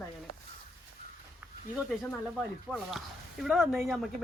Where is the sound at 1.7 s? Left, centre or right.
Centre.